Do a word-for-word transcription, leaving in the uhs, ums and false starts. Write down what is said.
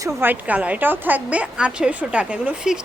White colour, এটাও থাকবে আঠেরোশো টাকা। এগুলো ফিক্সড।